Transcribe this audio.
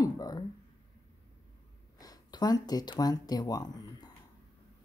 2021.